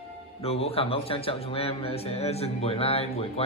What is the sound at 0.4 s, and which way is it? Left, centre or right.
A man's voice, centre.